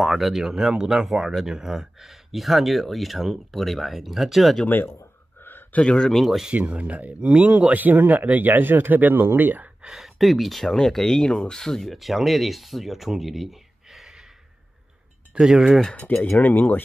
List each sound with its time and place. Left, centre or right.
0.0 s speech: centre
5.4 s a sound: left
5.8 s speech: left
6.0 s speech: centre
6.7 s speech: right
7.2 s speech: right
7.7 s speech: right
9.9 s speech: centre
11.9 s speech: centre
15.3 s speech: centre
16.2 s speech: left